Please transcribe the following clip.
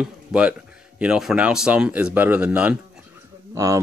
But, you know, for now, some is better than none.